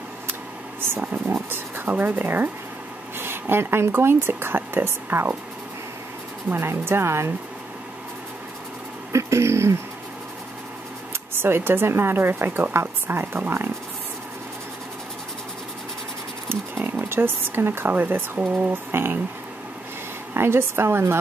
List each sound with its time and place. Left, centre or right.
0.9 s speech: right
6.5 s speech: right
9.1 s a sound: right
11.4 s speech: right
16.4 s a sound: right
17.1 s speech: right
20.3 s speech: right